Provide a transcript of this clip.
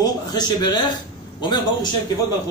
אחרי שברך, אומר ברוך שם כבוד מלכותו.